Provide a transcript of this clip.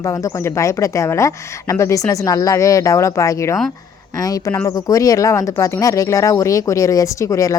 வந்து கொஞ்சம் பயப்பட தேவையில்ல. நம்ம பிஸ்னஸ் நல்லாவே டெவலப் ஆகிடும். இப்போ நமக்கு கொரியர்லாம் வந்து பார்த்திங்கன்னா ரெகுலராக ஒரே கொரியர் எஸ்டி கொரியரில்.